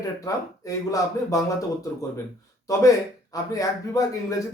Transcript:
Term, এইগুলো আপনি বাংলাতে উত্তর করবেন। তবে আপনি এক বিভাগ ইংরেজিতে।